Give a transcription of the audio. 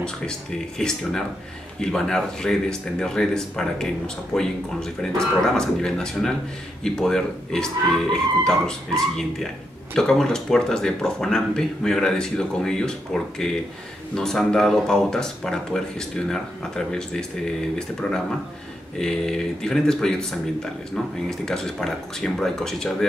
Gestionar, hilvanar redes, tender redes para que nos apoyen con los diferentes programas a nivel nacional y poder ejecutarlos el siguiente año. Tocamos las puertas de Profonanpe, muy agradecido con ellos porque nos han dado pautas para poder gestionar a través de este programa diferentes proyectos ambientales, ¿no? En este caso es para siembra y cosecha de